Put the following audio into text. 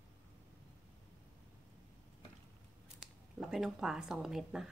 เราไปทางขวา2 เม็ดนะคะ